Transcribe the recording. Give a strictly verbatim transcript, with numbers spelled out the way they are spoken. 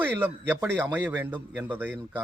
இல்லம் எப்படி அமைய வேண்டும் என்பதை.